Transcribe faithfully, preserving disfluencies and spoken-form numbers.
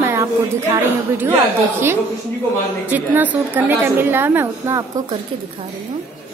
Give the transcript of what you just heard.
मैं आपको दिखा रही हूँ वीडियो, आप देखिए जितना शूट करने का मिल रहा है मैं उतना आपको करके दिखा रही हूँ।